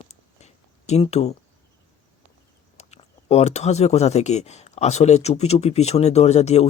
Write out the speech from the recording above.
কিন্তু অর্থ আসবে কোথা থেকে? আসলে চুপি চুপি পিছনের দরজা দিয়ে।